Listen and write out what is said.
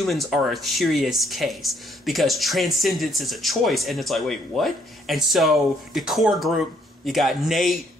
Humans are a curious case because transcendence is a choice, and it's like, wait, what? And so the core group, you got Nate,